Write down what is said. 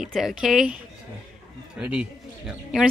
Okay? Ready. Yep. You want to